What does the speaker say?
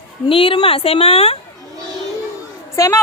નીરમાં. શેમાં? શેમાં?